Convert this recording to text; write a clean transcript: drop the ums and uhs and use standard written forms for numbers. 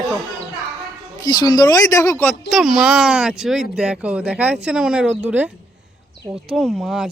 কি সুন্দর, ওই দেখো কত মাছ, ওই দেখো দেখা যাচ্ছে না মনে হয় রোদ্দুরে, কত মাছ।